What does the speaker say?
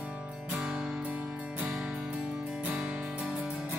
(no speech)